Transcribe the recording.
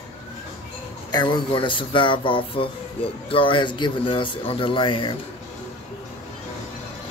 And we're going to survive off of what God has given us on the land.